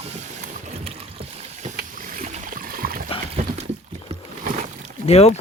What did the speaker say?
เดี๋ยว